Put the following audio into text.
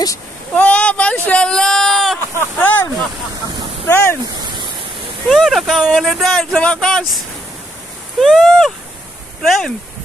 Oh, mashallah! Ren! Ren! Nakahuli din sa wakas! Ren!